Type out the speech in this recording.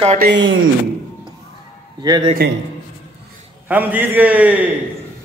Starting, ये देखें हम जीत गए।